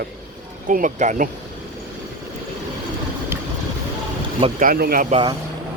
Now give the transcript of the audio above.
Kung magkano. Magkano nga ba?